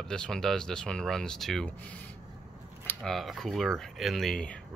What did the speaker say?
This one does. This one runs to a cooler in the